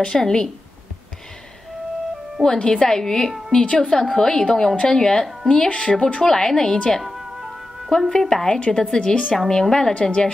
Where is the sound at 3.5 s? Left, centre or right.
Left.